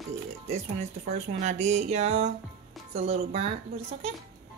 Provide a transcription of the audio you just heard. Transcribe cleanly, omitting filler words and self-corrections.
Good. This one is the first one I did, y'all. It's a little burnt, but it's okay.